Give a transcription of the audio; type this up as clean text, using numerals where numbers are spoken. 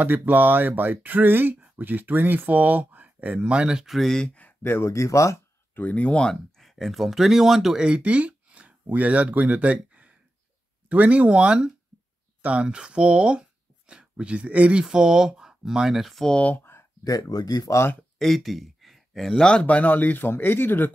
Multiply by 3, which is 24, and minus 3, that will give us 21. And from 21 to 80, we are just going to take 21 times 4, which is 84, minus 4, that will give us 80. And last but not least, from 80 to the